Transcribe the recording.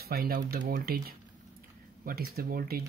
Find out the voltage. What is the voltage?